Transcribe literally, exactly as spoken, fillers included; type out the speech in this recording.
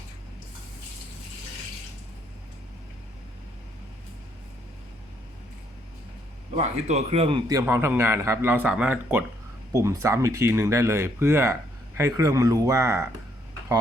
ระหว่างที่ตัวเครื่องเตรียมพร้อมทำงานนะครับ เราสามารถกดปุ่มซ้ำอีกทีหนึ่งได้เลย เพื่อให้เครื่องมันรู้ว่า